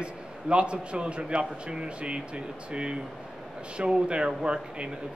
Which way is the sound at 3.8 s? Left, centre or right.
Right.